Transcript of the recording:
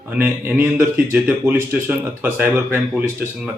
અને એની અંદરથી જે તે પોલીસ સ્ટેશન અથવા cyber crime police સ્ટેશનમાં.